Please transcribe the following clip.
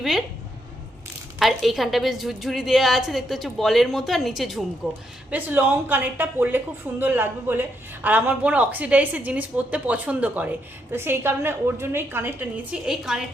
আর এইখানটা বেশ ঝুরঝুরি দেওয়া আছে, দেখতে হচ্ছে বলের মতো, আর নিচে ঝুমকো। বেশ লং কানেরটা পরলে খুব সুন্দর লাগবে বলে। আর আমার বোন অক্সিডাইসের জিনিস পরতে পছন্দ করে, তো সেই কারণে ওর জন্য এই কানেরটা নিয়েছি। এই কানেরটা।